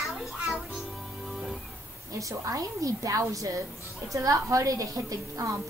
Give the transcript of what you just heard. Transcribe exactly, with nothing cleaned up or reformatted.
Yeah, so I am the Bowser. It's a lot harder to hit the um,